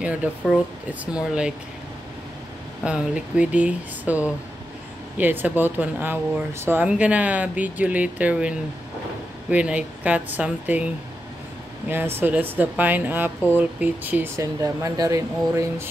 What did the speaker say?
You know, the fruit, it's more like liquidy. So yeah, it's about 1 hour. So I'm gonna video later when I cut something. Yeah, so that's the pineapple, peaches, and the mandarin orange.